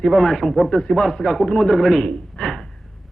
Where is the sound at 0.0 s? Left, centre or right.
Centre.